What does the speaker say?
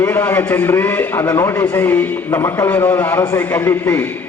வீடாக சென்று அந்த நோட்டீஸை இந்த மக்கள் விரோத அரசை கண்டித்து.